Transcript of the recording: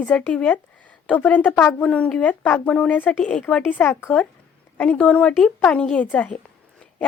भिजत ठेवूयात. तोपर्यंत पाक बनवून घेऊयात. पाक बनवण्यासाठी 1 वाटी साखर आणि 2 वाटी पाणी घ्यायचं आहे.